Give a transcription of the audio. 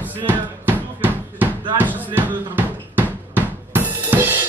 Все супер. Дальше следует рывок.